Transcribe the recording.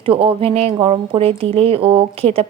একটু ওভেনে গরম করে দিলেই ও খেতে।